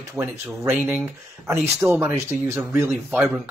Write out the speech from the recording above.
When it's raining, and he still managed to use a really vibrant